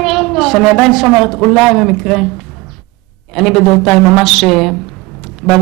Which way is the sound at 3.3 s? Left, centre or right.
Centre.